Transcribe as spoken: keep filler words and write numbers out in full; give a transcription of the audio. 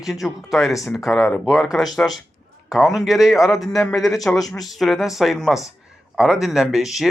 İkinci Hukuk Dairesi'nin kararı bu arkadaşlar. Kanun gereği ara dinlenmeleri çalışmış süreden sayılmaz. Ara dinlenme işçiye